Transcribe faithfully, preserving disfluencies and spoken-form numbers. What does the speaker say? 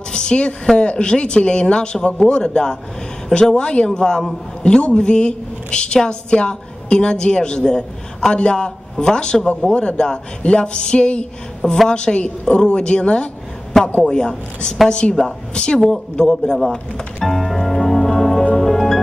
Всех жителей нашего города желаем вам любви, счастья и надежды. А для вашего города, для всей вашей Родины покоя. Спасибо. Всего доброго.